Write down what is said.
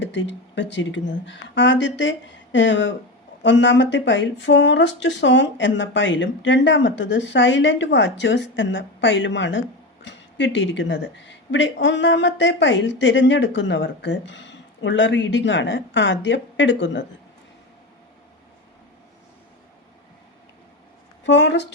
എടുത്ത് വച്ചിരിക്കുന്നത്. ഒന്നാമത്തെ pile forest song എന്ന പൈലും രണ്ടാമത്തത് സൈലന്റ് വാച്ചേഴ്സ് എന്ന പൈലുമാണ് കിട്ടിയിരിക്കുന്നത്. ഇവിടെ ഒന്നാമത്തെ പൈൽ തിരഞ്ഞെടുക്കുന്നവർക്ക് ഉള്ള റീഡിംഗ് ആണ് ആദ്യം എടുക്കുന്നത്. ഫോറസ്റ്റ്